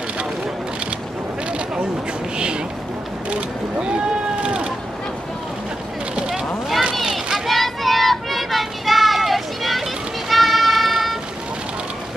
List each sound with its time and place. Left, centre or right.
2.3 s a sound: right
6.1 s vehicle: right
7.3 s child singing: centre
10.3 s music: centre